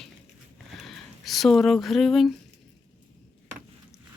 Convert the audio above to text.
40 гривень.